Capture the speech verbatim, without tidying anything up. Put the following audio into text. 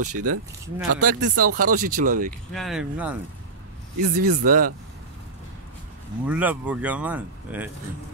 Да? А так ты сам хороший человек. И звезда. Mulla bo'lganman.